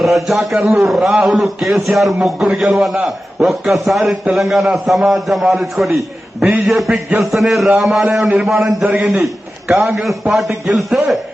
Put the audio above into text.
రజాకర్లు, రాహుల్, కేసీఆర్ ముగ్గురు గెలవన్నా ఒక్కసారి తెలంగాణ సమాజం ఆలోచించుకోండి. బీజేపీ గెలిస్తేనే రామాలయం నిర్మాణం జరిగింది. కాంగ్రెస్ పార్టీ గెలిస్తే